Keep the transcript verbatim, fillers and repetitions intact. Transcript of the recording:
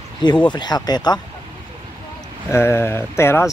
اللي هو في الحقيقة آه طراز.